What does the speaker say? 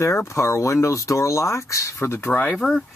There, power windows, door locks for the driver.